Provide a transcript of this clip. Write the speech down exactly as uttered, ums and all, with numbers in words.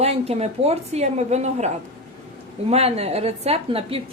Маленькими порціями виноград. У мене рецепт на пів.